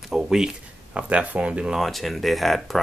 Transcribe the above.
A week of that phone being launched, and they had